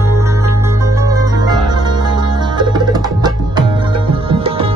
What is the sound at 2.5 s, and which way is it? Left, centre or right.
Tabla, centre.